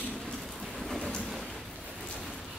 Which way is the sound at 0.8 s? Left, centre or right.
Centre.